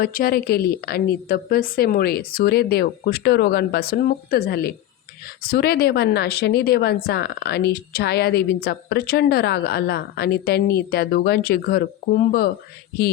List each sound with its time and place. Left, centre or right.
0.0 s speech: left